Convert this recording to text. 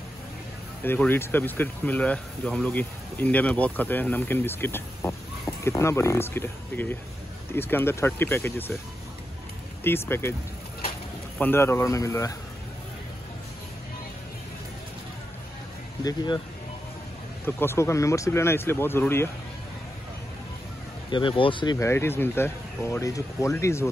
ये देखो रिट्स का बिस्किट मिल रहा है जो हम लोग इंडिया में बहुत खाते हैं, नमकीन बिस्किट। कितना बड़ी बिस्किट है देखिए, इसके अंदर 30 पैकेजेस है, 30 पैकेज $15 में मिल रहा है। देखिए तो कॉस्को का मेंबरशिप लेना इसलिए बहुत ज़रूरी है। यहाँ पे बहुत सारी वैरायटीज़ मिलता है और ये जो क्वालिटीज़ होता